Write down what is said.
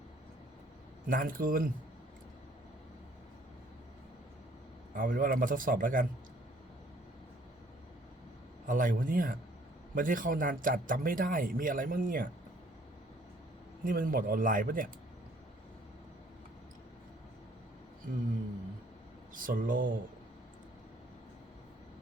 นานเกิน เอาเป็นว่าเรามาทดสอบแล้วกัน อะไรวะเนี่ย ไม่ได้เข้านานจัดจำไม่ได้ มีอะไรบ้างเนี่ย นี่มันโหมดออนไลน์ปะเนี่ย โซโล่